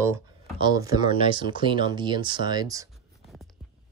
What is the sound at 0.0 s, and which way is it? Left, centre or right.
Speech, centre.